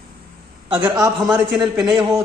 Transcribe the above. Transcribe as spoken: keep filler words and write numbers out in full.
अगर आप हमारे चैनल पे नए हो।